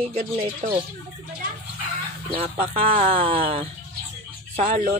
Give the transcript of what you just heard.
Higad na ito. Napaka salot.